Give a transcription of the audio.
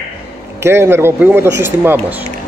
Και ενεργοποιούμε το σύστημά μας.